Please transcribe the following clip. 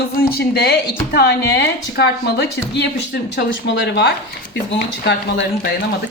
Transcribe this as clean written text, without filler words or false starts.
İçinde iki tane çıkartmalı çizgi yapıştır çalışmaları var. Biz bunun çıkartmalarını dayanamadık.